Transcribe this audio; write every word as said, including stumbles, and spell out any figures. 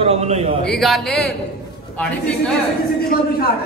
की गल है? हनी सिंह। सीधी सीधी।